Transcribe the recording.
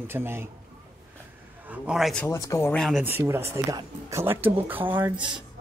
To me. All right, so let's go around and see what else they got. Collectible cards.